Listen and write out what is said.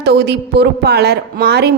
தொகுதி பொறுப்பாளர் மாரி.